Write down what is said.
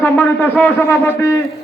সম্মানিত সহসভাপতি।